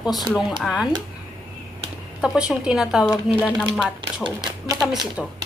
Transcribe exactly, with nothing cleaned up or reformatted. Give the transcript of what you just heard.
Tapos longan. Tapos yung tinatawag nila na macho. Matamis ito.